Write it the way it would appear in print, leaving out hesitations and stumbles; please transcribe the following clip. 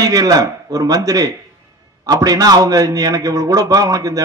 இல்ல ஒரு மந்திரி அப்படின்னா அவங்க எனக்கு இவ்வளவு கூடப்பா, உனக்கு இந்த.